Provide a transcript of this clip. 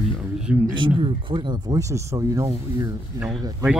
We zoomed in. Should be recording our voices so you know you're, you know that. Right.